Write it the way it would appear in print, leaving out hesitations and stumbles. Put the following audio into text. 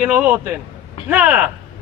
Que nos voten. Nada.